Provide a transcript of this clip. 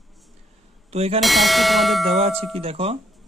তো এখানে ফার্স্টে তোমাদের দেওয়া আছে কি দেখো।